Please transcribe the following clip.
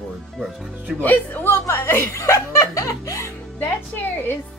What? She be like, It's well, my that chair is.